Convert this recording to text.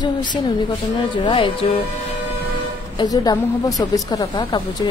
হৈছে নুনি কটনৰ যোৰা। এযোৰ দামো হ'ব 2400 টকা। কাপোৰযোৰ।